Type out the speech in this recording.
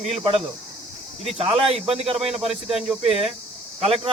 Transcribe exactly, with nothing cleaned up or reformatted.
వీలు పడదు. ఇది చాలా ఇబ్బందికరమైన పరిస్థితి అని చెప్పి కలెక్టర్.